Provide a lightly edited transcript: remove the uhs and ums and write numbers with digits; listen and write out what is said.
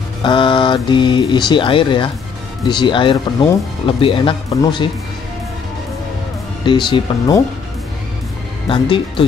Diisi air ya, diisi air penuh, lebih enak penuh sih. Diisi penuh, nanti.